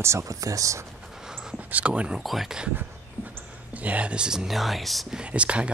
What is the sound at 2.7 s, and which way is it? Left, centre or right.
Dog, right.